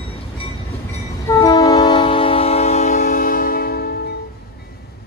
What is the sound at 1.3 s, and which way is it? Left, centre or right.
Train, centre.